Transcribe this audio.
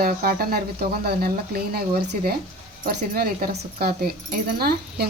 Cotton ಅರ್ಬಿ ತೊಗೊಂಡು ಅದನ್ನೆಲ್ಲ ಕ್ಲೀನಾಗಿ ಒರೆಸಿದೆ. ಒರೆಸಿದ ಮೇಲೆ ಈ ಥರ ಸುಕ್ಕಾತಿ. ಇದನ್ನು.